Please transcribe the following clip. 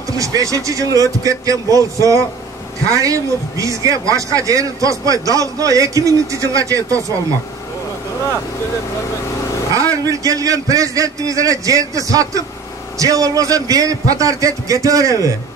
65-жылы өтүп кеткен болсо, Каримов бизге башка жерин тоспой, давно 2000-жылга чейин тосуп алмак. Ар бир келген президентибиз эле жерди сатып же болбосо берип, подарок этип кете береби?